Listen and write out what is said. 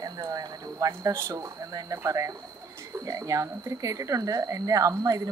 എന്താ പറയുക, ഒരു വണ്ടർ ഷോ എന്ന് തന്നെ പറയാം. ഞാൻ ഒത്തിരി കേട്ടിട്ടുണ്ട്. എന്റെ അമ്മ ഇതിന്.